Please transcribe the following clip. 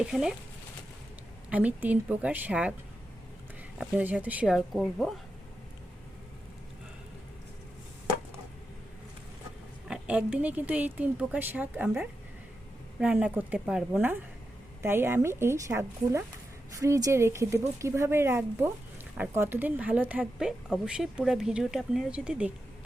এখানে আমি তিন প্রকার শাক আপনাদের সাথে শেয়ার করব। আর একদিনে কিন্তু এই তিন প্রকার শাক আমরা রান্না করতে পারবো না, তাই আমি এই শাকগুলা ফ্রিজে রেখে দেব। কিভাবে রাখবো আর কতদিন ভালো থাকবে অবশ্যই পুরো ভিডিওটা আপনারা যদি